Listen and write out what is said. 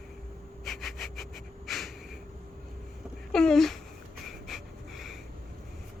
어머, 어머.